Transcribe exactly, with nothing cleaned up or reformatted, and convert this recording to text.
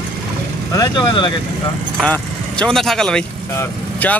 पता चौका तो लगे। हाँ चौदह ठाका भाई चार।